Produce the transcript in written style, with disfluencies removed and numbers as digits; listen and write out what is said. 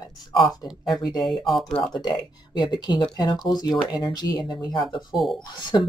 Often, every day, all throughout the day. We have the King of Pentacles, your energy, and then we have the Fool.